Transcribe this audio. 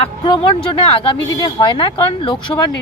আক্রমণ জন্য আগামী দিনে হয় না, কারণ লোকসভা।